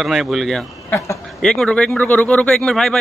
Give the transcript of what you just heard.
करना ही भूल गया। एक मिनट रुको, एक मिनट रुको, रुको रुको, एक मिनट भाई भाई।